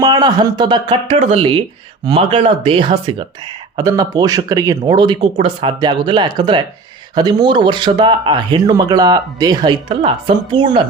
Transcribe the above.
ನಿರ್ಮಾಣ ಹಂತದ ಕಟ್ಟಡದಲ್ಲಿ ಮಗಳ ದೇಹ ಸಿಗುತ್ತೆ. ಅದನ್ನು ಪೋಷಕರಿಗೆ ನೋಡೋದಿಕ್ಕೂ ಕೂಡ ಸಾಧ್ಯ ಆಗೋದಿಲ್ಲ. ಯಾಕಂದರೆ 13 ವರ್ಷದ ಆ ಹೆಣ್ಣು ಮಗಳ ದೇಹ ಇತ್ತಲ್ಲ, ಸಂಪೂರ್ಣ.